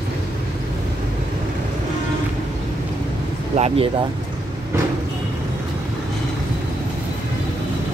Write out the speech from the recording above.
Làm gì ta?